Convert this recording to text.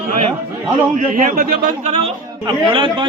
હાલો, હું એ બધે બંધ કરાવો. આ ભોળાદભાઈ.